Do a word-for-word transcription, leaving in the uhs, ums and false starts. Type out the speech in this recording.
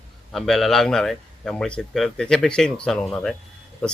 आंब्याला लागणार आहे. त्यामुळे शेतकऱ्याला त्याच्यापेक्षाही नुकसान होणार आहे.